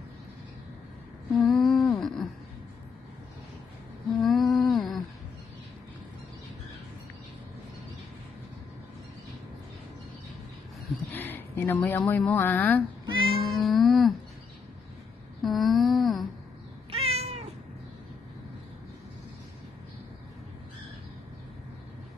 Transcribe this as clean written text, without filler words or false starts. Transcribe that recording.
Inamoy-amoy mo, ah.